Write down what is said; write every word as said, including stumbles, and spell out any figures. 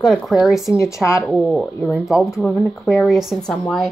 Got Aquarius in your chart, or you're involved with an Aquarius in some way.